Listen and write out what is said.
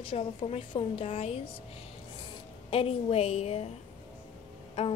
Draw before my phone dies. Anyway,